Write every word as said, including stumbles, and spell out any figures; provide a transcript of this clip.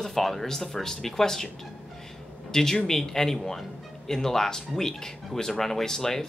The father is the first to be questioned. Did you meet anyone in the last week who is a runaway slave?